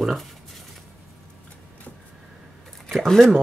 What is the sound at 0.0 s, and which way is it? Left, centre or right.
Speech, centre.